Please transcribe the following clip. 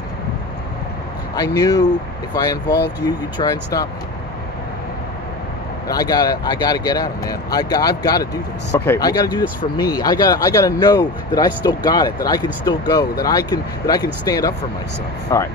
I knew if I involved you, you'd try and stop me. And I gotta get at him, man. I've got to do this. Okay. I got to do this for me. I gotta know that I still got it, that I can still go, that I can stand up for myself. All right.